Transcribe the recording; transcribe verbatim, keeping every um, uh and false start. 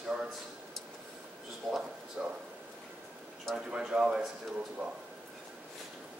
Yards, just blocking. So trying to do my job. I guess I did a little too well.